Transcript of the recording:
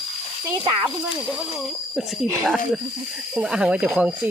สีตาเพิ่นว่านี่จะบ่รู้ สีตา มาอ้างว่าเจ้าของสี